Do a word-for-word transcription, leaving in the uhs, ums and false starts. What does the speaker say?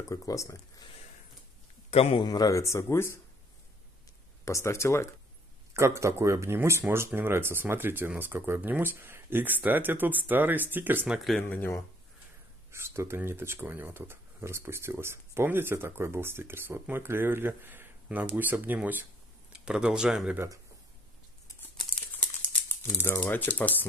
Такой классный. Кому нравится гусь, поставьте лайк. Как такой обнимусь может не нравиться? Смотрите, у нас какой обнимусь. И, кстати, тут старый стикерс наклеен на него. Что-то ниточка у него тут распустилась. Помните, такой был стикерс? Вот мы клеили на гусь обнимусь. Продолжаем, ребят. Давайте посмотрим.